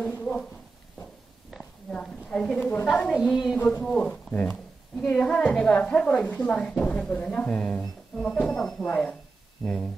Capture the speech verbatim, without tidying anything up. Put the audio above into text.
여기도 그냥 잘 지내고 다른 데 이것도 네. 이게 하나 내가 살 거라 육십만 원씩 주고 샀거든요. 네. 정말 깨끗하고 좋아요. 네.